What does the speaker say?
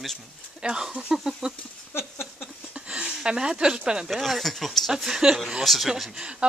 Mismunun. Já. Þannig að þetta verður spennandi. Það verður rosa auglýsing. Það.